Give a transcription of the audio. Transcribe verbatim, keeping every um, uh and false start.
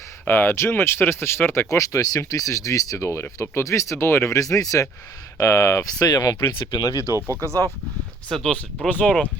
Е, Jinma чотириста чотири коштує сім тисяч двісті доларів. Тобто двісті доларів різниці. Е, Все я вам, в принципі, на відео показав. Все досить прозоро.